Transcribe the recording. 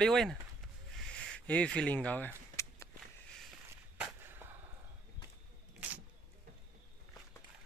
હોય ને એવી ફિલિંગ આવે.